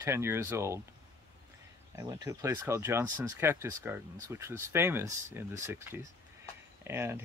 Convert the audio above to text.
10 years old, I went to a place called Johnson's Cactus Gardens, which was famous in the 60s, and